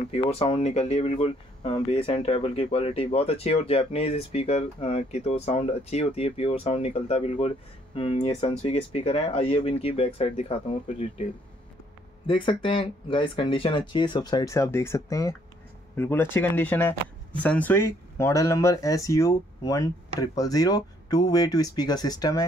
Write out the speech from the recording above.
Pure sound निकल रही है बिल्कुल। Base and treble की क्वालिटी बहुत अच्छी है और जापानीज़ स्पीकर की तो साउंड अच्छी होती है, प्योर साउंड निकलता है बिल्कुल। ये सनसुई के स्पीकर हैं। आइए अब इनकी बैक साइड दिखाता हूँ कुछ डिटेल। देख सकते हैं गाइस, कंडीशन अच्छी है, सब साइड से आप देख सकते हैं, बिल्कुल अच्छी कंडीशन है। Sansui model number SU1000, 2-way 2 speaker system है।